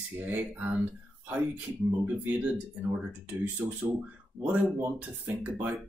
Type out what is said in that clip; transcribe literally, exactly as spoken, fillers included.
C A and how you keep motivated in order to do so. So what I want to think about